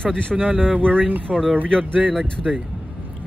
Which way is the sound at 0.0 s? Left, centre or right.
Left.